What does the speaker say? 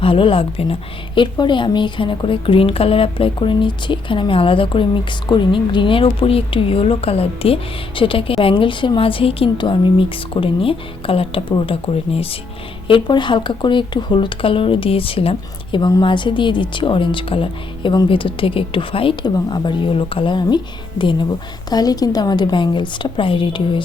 ভালো লাগবে না। এরপরে আমি এখানে করে green colour apply করে নিচ্ছি। এখানে আমি আলাদা করে মিক্স করিনি, গ্রিনের ওপরই একটু ইয়েলো কালার দিয়ে সেটাকে ব্যাঙ্গেলসের মাঝেই কিন্তু আমি মিক্স করে নিয়ে কালারটা পুরোটা করে নিয়েছি। এরপরে হালকা করে একটু হলুদ কালারও দিয়েছিলাম এবং মাঝে দিয়ে দিচ্ছি অরেঞ্জ কালার এবং ভেতর থেকে একটু হোয়াইট এবং আবার ইয়েলো কালার আমি দিয়ে নেব। তাহলে কিন্তু আমাদের ব্যাঙ্গেলসটা প্রায় রেডি হয়ে।